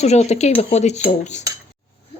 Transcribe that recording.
Уже отакий виходить соус.